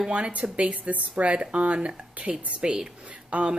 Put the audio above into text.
I wanted to base this spread on Kate Spade.